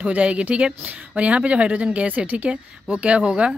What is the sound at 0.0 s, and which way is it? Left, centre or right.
Speech, right.